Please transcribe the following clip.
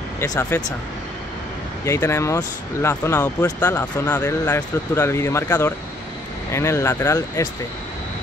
Esa fecha. Y ahí tenemos la zona opuesta, la zona de la estructura del videomarcador en el lateral este.